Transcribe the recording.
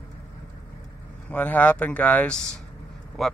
What happened, guys? What